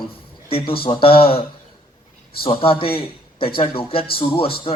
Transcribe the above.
ते तो स्वतः स्वतः ते त्याच्या डोक्यात सुरू असतं.